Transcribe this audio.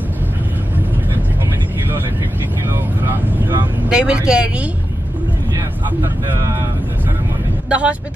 Like how many kilo? Like 50 kilogram. They will carry? Yes, after the ceremony. The hospital.